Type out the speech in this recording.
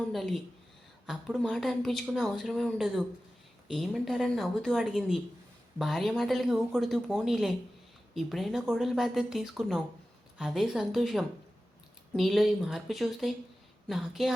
ఉండాలి. అప్పుడు మాట అనిపించుకునే అవసరమే ఉండదు. ఏమంటారని నవ్వుతూ అడిగింది. భార్య మాటలకి ఊకొడుతూ పోనీలే, ఇప్పుడైనా కోడలు బాధ్యత తీసుకున్నావు, అదే సంతోషం. నీలో ఈ మార్పు చూస్తే నాకే.